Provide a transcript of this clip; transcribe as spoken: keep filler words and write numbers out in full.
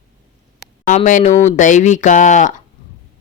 ఆమెను దైవిక.